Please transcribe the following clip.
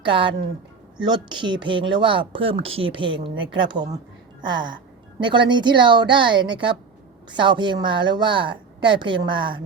การลดคีย์เพลงหรือว่าเพิ่มคีย์เพลงนะครับผม ในกรณีที่เราได้นะครับ sound เพลงมาหรือว่าได้เพลงมา